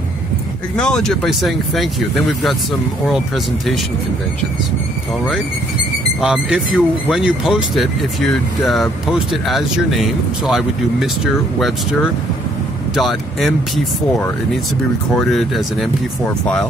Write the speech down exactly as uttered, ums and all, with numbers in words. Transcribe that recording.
Acknowledge it by saying thank you. Then we've got some oral presentation conventions. All right? Um, if you, when you post it, if you'd uh, post it as your name, so I would do Mister Webster dot M P four. It needs to be recorded as an M P four file.